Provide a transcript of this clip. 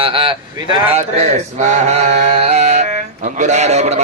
విధాత్రే స్వాహ. అంకురారోపణ.